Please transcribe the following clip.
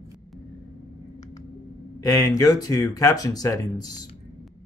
And go to caption settings.